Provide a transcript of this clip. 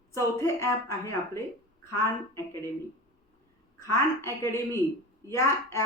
चौथे ॲप आहे आपले खान अकॅडमी. खान अकॅडमी या ॲप.